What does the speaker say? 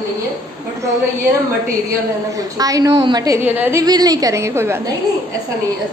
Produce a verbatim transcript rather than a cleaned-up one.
नहीं है, but problem ये ना मटेरियल है ना कुछ। I know material है, रिवील नहीं करेंगे, कोई बात नहीं। नहीं, ऐसा नहीं है।